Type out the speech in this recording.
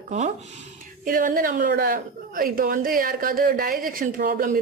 இருக்கும். இது வந்து நம்மளோட இப்போ வந்து யாருக்காவது டைஜெக்ஷன் ப்ராப்ளம்.